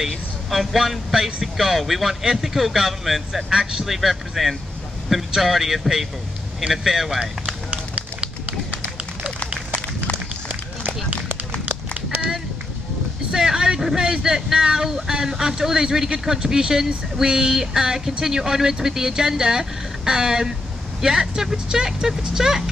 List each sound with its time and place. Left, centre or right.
0.5 s speech: centre
7.7 s run: right
13.3 s a sound: centre
13.9 s speech: centre